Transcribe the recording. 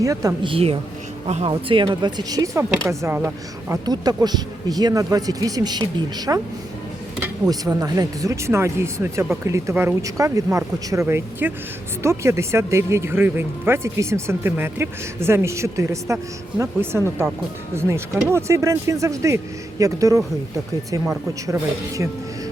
Є там? Є. Ага, оце я на 26 вам показала, а тут також є на 28 ще більша. Ось вона, гляньте, зручна дійсно ця бакелітова ручка від Марко Черветті, 159 гривень, 28 сантиметрів, замість 400 написано так от, знижка. Ну, оцей бренд він завжди як дорогий такий, цей Марко Черветті.